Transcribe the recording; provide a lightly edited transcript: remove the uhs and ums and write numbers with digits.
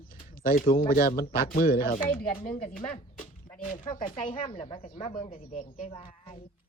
ใส่ถุงพยายามมันปักมือนะครับ เอาใส่เดือนหนึงก็สิมาบัดนี้เฮาก็ใส่ห้ำแล้วมันก็สิมาเบิ่งก็สิแดงใจวาย